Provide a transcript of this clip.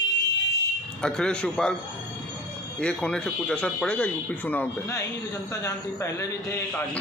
अखिलेश शिवपाल एक होने से कुछ असर पड़ेगा यूपी चुनाव पे? नहीं, तो जनता जानती, पहले भी थे एक, आज।